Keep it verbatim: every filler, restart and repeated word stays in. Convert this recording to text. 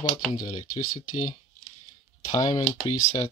Button, the electricity, time and preset.